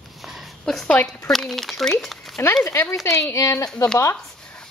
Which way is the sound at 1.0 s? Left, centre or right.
Centre.